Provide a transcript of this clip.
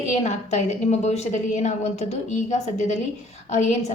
ಏನಾಗ್ತಾ ಇದೆ, ನಿಮ್ಮ ಭವಿಷ್ಯದಲ್ಲಿ ಏನಾಗುವಂಥದ್ದು, ಈಗ ಸದ್ಯದಲ್ಲಿ ಏನು.